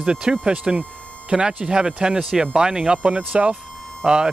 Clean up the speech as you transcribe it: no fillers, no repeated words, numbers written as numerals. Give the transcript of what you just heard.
The two piston can actually have a tendency of binding up on itself.